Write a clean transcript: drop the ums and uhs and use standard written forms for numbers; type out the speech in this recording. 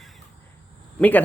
มีกระ